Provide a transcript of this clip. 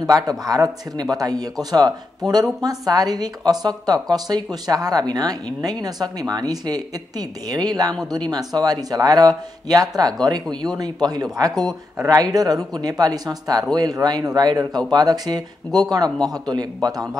बाट भारत छिर्ने बताइएको छ। पूर्ण रूपमा शारीरिक अशक्त, कसैको सहारा बिना हिँड्नै नसक्ने मानिसले यति धेरै लामो दूरीमा सवारी चलाएर यात्रा गरेको यो नै पहिलो भएको राइडरहरूको नेपाली संस्था रोयल राइनो राइडरका उपाध्यक्ष गोकर्ण महतोले बताउनुभयो।